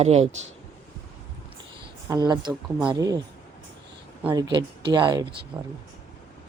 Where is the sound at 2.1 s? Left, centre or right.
Centre.